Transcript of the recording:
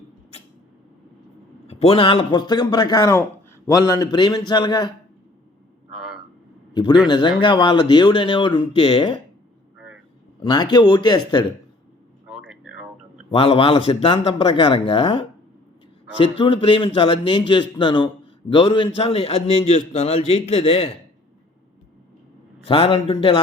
పోనీ వాళ్ళ పుస్తకం ప్రకారం వాళ్ళు నన్ను ప్రేమించాలిగా. ఇప్పుడు నిజంగా వాళ్ళ దేవుడు అనేవాడు ఉంటే నాకే ఓటేస్తాడు. అవునండి. అవునండి. వాళ్ళ వాళ్ళ సిద్ధాంతం ప్రకారంగా శత్రువుని ప్రేమించాలి, అది నేను చేస్తున్నాను. గౌరవించాలి, అది నేను చేస్తున్నాను. వాళ్ళు చేయట్లేదే సార్ అంటుంటే.